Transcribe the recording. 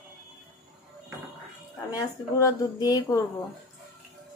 আমি আজকে গুঁড়া দুধ দিয়েই করব।